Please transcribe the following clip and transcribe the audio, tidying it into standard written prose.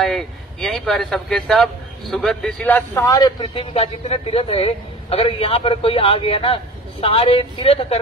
यहीं पर सबके सब सुगंध शिला, सारे पृथ्वी का जितने तीर्थ है, अगर यहाँ पर कोई आ गया ना, सारे तीर्थ।